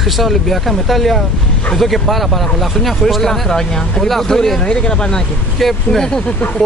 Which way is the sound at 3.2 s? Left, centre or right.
Centre.